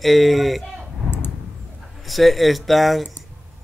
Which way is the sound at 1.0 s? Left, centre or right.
Left.